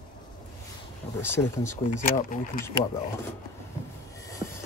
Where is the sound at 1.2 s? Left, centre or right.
Centre.